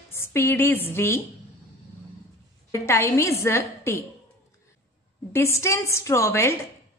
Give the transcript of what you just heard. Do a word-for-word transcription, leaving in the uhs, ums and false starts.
Speed is V, time is T. Distance traveled.